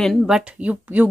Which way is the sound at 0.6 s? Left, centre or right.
Right.